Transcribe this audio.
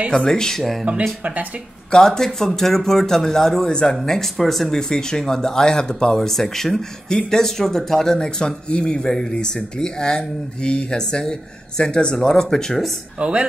Kamlesh and Kamlesh, fantastic. Karthik from Tirupur, Tamil Nadu is our next person we're featuring on the I Have the Power section. He test drove the Tata Nexon EV very recently and he has sent us a lot of pictures. Oh, well,